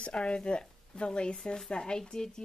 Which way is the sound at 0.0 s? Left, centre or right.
Left.